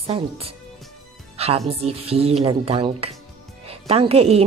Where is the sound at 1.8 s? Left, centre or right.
Centre.